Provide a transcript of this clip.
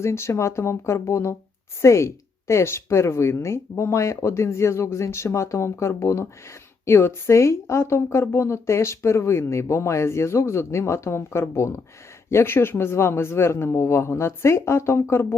З іншим атомом карбону. Цей теж первинний, бо має один зв'язок з іншим атомом карбону. І оцей атом карбону теж первинний, бо має зв'язок з одним атомом карбону. Якщо ж ми з вами звернемо увагу на цей атом карбону,